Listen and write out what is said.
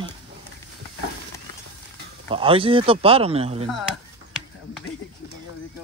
Ahí sí se toparon, mira, Jolín.